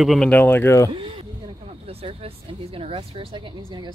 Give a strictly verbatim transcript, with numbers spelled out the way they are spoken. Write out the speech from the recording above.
Scoop him and don't let go. He's gonna come up to the surface and he's gonna rest for a second and he's gonna go.